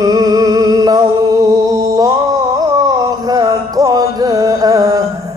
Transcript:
الله قد.